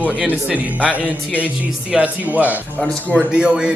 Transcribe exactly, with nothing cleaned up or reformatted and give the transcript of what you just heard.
In the city, I N T H E C I T Y. Underscore D O N.